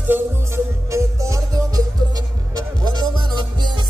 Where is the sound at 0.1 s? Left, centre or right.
Right.